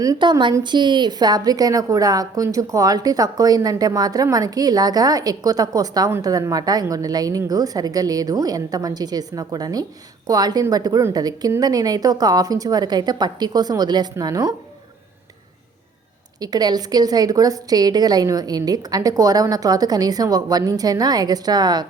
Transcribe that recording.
ఎంత మంచి ఫ్యాబ్రిక్ అయినా కూడా కొంచెం క్వాలిటీ తక్కువైందంటే మాత్రం మనకి ఇలాగా ఎక్కువ తక్కువ వస్తూ ఉంటుంది అనమాట. ఇంకొన్ని లైనింగ్ సరిగ్గా లేదు, ఎంత మంచి చేసినా కూడా క్వాలిటీని బట్టి కూడా ఉంటుంది. కింద నేనైతే ఒక హాఫ్ ఇంచ్ వరకు అయితే పట్టీ కోసం వదిలేస్తున్నాను. ఇక్కడ L scale side కూడా స్ట్రైట్గా లైన్ వేయండి. అంటే కూర ఉన్న క్లాత్ కనీసం 1 ఇంచ్ అయినా ఎక్స్ట్రా.